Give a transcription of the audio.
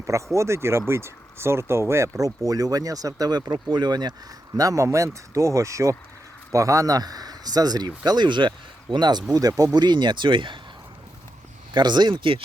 Проходить і робити сортове прополювання на момент того, що погано созрів. Коли вже у нас буде побуріння цієї корзинки.